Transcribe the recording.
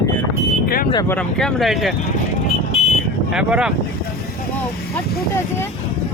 કેમ છે પરમ, કેમ જાય છે? હે પરમ? બહુ ફટ ફૂટે છે.